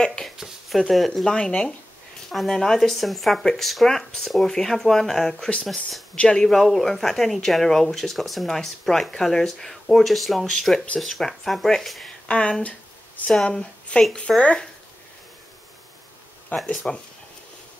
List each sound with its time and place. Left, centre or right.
0.0 s a sound: centre
0.4 s speech: centre
12.3 s speech: centre
13.3 s speech: centre
16.7 s speech: centre